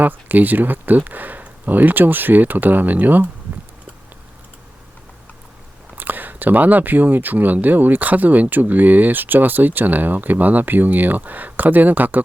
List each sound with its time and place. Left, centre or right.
0.0 s speech: right
6.0 s speech: right